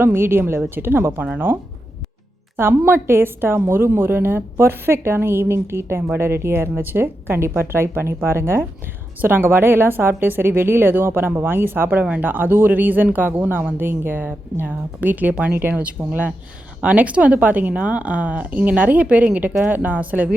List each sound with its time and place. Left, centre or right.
0.0 s a woman's voice: right
1.2 s a woman's voice: right
2.6 s a woman's voice: right